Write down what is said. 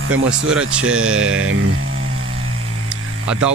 Pe măsură ce adaug